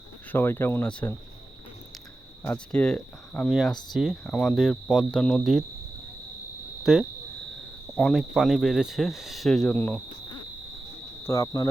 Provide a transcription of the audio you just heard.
সবাই কেমন আছেন? আজকে আমি আসছি আমাদের পদ্মা নদীতে অনেক পানি বেড়েছে সেজন্য। তো আপনারা।